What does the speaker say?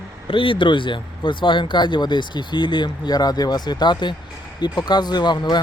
Привіт, друзі! Volkswagen Caddy в Одеській філії. Я радий вас вітати і показую вам нове.